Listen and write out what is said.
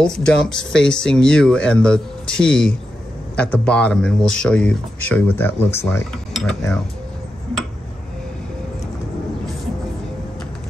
Both dumps facing you and the T at the bottom, and we'll show you what that looks like right now.